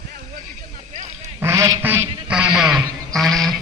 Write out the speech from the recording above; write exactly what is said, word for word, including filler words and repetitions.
वैयक्तिक पहिलं आणि.